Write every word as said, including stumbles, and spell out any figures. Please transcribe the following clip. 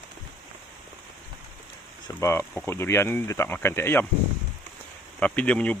Sebab pokok durian ni dia tak makan tai ayam. Tapi dia menyubur.